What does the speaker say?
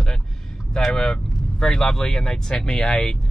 And they were very lovely, and they'd sent me a